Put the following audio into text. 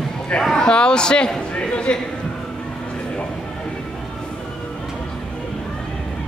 あ、惜しい。